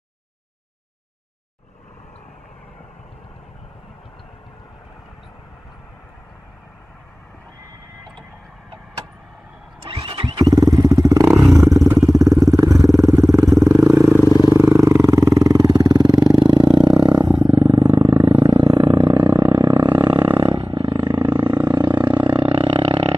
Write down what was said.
(no speech)